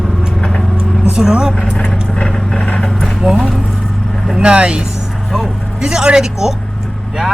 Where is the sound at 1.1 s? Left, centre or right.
Right.